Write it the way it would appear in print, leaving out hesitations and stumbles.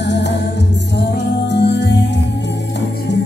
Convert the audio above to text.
I'm falling.